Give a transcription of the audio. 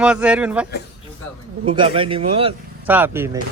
મોજ છે અરવિંદભાઈ, ભૂગાભાઈ ની મોજ. ચા પી નહીં.